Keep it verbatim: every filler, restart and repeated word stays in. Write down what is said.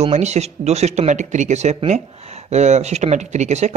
मानी जो सिस्टमेटिक तरीके से अपने सिस्टमेटिक तरीके से।